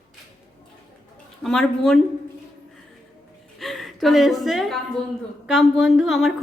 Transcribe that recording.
আমার বোন চলে এসছে, কাম বন্ধু। কাম বন্ধু আমার।